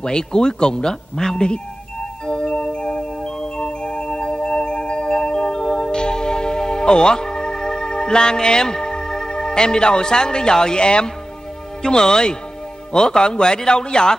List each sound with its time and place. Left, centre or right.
0.0 s speech: centre
2.2 s music: left
11.8 s speech: centre